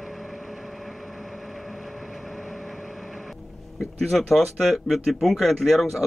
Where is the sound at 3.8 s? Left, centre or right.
Centre.